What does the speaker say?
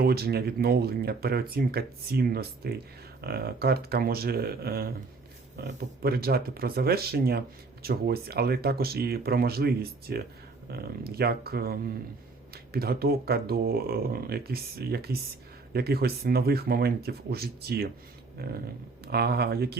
Відродження, відновлення, переоцінка цінностей. Картка може попереджати про завершення чогось, але також і про можливість, як підготовка до якихось нових моментів у житті. А які